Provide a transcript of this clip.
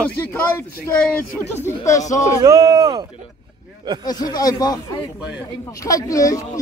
Es hier kalt steht, es wird es nicht besser. Ja! Es wird einfach schrecklich.